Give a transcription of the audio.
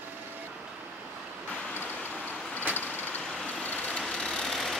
(no speech)